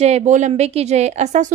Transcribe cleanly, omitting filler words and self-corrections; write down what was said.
जय बोल अंबे की जय असा.